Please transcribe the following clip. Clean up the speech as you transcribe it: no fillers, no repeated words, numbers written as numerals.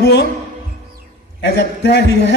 Ejette hi